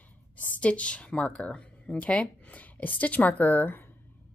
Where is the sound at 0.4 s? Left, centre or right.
Centre.